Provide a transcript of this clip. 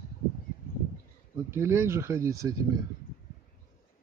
Вот не лень же ходить с этими.